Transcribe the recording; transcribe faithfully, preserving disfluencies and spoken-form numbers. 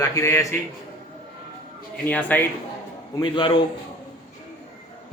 રાખી રહ્યા છે. એની આ સાઈડ ઉમેદવારો.